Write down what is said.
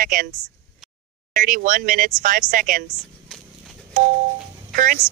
Seconds. 31 minutes 5 seconds. Current.